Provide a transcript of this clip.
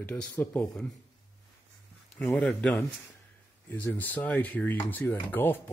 It does flip open. And what I've done is inside here, you can see that golf